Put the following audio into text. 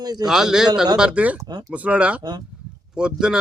కాదులే తగ్గుపడితే ముసలోడా, పొద్దున.